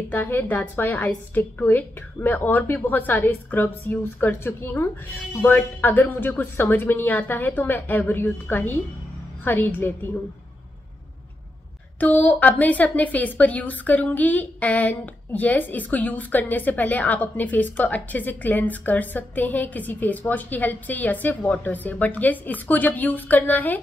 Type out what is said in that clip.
है, that's why I stick to it. मैं और भी बहुत सारे स्क्रब्स यूज़ कर चुकी हूँ, बट अगर मुझे कुछ समझ में नहीं आता है तो मैं एवरयूथ का ही ख़रीद लेती हूँ। तो अब मैं इसे अपने फेस पर यूज़ करूँगी। एंड येस, इसको यूज़ करने से पहले आप अपने फेस को अच्छे से क्लेंस कर सकते हैं किसी फेस वॉश की हेल्प से या सिर्फ वाटर से। बट येस, इसको जब यूज़ करना है।